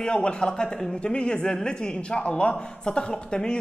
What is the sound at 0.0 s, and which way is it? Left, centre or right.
Speech, left.